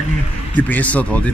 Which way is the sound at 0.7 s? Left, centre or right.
Centre.